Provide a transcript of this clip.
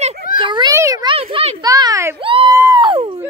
3, round 5. Woo!